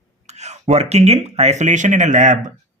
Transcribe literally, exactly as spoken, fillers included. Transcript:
Working in isolation in a lab.